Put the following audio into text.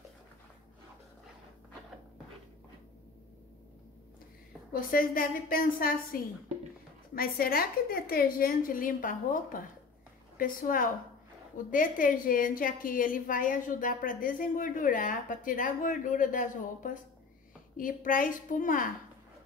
Vocês devem pensar assim, mas será que detergente limpa a roupa? Pessoal, o detergente aqui, ele vai ajudar para desengordurar, para tirar a gordura das roupas e para espumar.